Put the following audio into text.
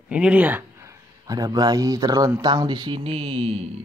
Ini dia. Ada bayi terlentang di sini.